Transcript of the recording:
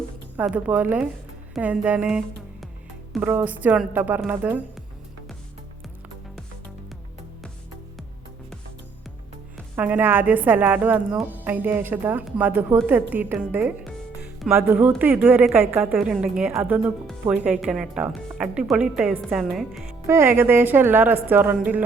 അതുപോലെ എന്താണ് ബ്രോസ്റ്റും കേട്ടോ പറഞ്ഞത്. അങ്ങനെ ആദ്യം സലാഡ് വന്നു. അതിന്റെ ശേഷം മദ്ഹൂത്ത് എത്തിയിട്ടുണ്ട്. മദ്ഹൂത്ത് ഇതുവരെ കഴിക്കാത്തവരുണ്ടെങ്കിൽ അതൊന്ന് പോയി കഴിക്കണം കേട്ടോ. അടിപൊളി ടേസ്റ്റാണ്. ഇപ്പോൾ ഏകദേശം എല്ലാ റെസ്റ്റോറൻറ്റിലും.